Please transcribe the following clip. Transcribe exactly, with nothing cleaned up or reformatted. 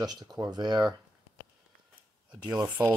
Just a Corvair. A dealer fold.